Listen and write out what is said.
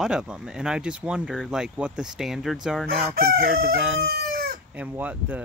Of them, and I just wonder like what the standards are now compared to then, and what the